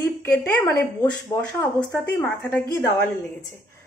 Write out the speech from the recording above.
কেটে মানে বসা অবস্থাতেই মাথাটা গিয়ে দেওয়ালে লেগেছে।